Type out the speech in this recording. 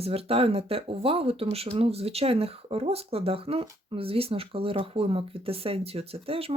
Звертаю на те увагу, тому що, ну, в звичайних розкладах, ну, звісно ж, коли рахуємо квінтесенцію, це теж.